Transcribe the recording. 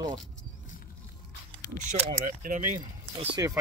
I'm showing it, you know what I mean? Let's see if I